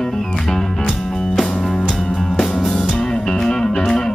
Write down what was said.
(no speech)